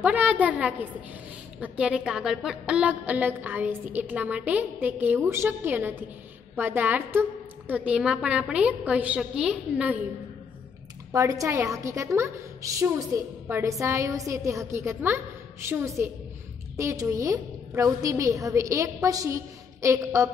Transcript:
પર આધાર રાખે છે. અત્યારે કાગળ પણ અલગ અલગ આવે છે, એટલા માટે તે કહેવું શક્ય નથી. પદાર્થ તો તેમાં પણ આપણે કહી શકીએ નહીં. પડછાયા હકીકતમાં શું છે? પડછાયો છે તે હકીકતમાં શું છે તે જોઈએ. પ્રવૃત્તિ 2. હવે એક પછી એક.